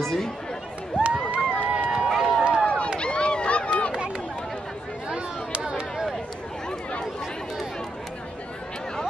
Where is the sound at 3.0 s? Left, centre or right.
Left.